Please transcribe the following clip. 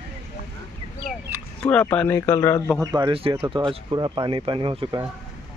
पूरा पानी, कल रात बहुत बारिश दिया था तो आज पूरा पानी पानी हो चुका है।